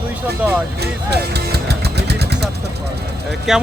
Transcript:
210 বুঝেছেন, নিলি 75 পাওয়া যায়। কেমন?